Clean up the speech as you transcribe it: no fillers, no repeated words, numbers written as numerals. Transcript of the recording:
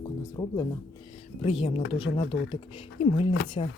Вона зроблена. Приємно дуже на дотик. І мильниця.